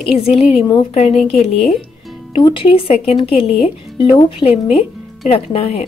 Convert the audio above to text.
Easily remove करने के लिए 2-3 सेकेंड के लिए लो फ्लेम में रखना है।